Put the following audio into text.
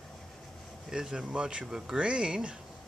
Isn't much of a green.